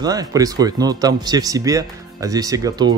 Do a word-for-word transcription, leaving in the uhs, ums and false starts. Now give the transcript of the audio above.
Происходит, но там все в себе, а здесь все готовы.